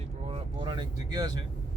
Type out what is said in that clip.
પૌરાણિક જગ્યા છે.